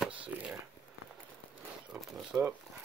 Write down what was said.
Let's see here. Let's open this up.